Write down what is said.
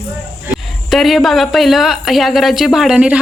तर हे बघा, पहिलं ह्या घराचे भाड्याने.